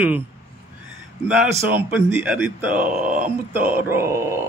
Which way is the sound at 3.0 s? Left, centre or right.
Right.